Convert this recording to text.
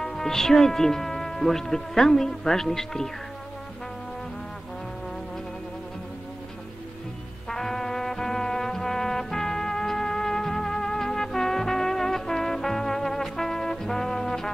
Еще один, может быть, самый важный штрих.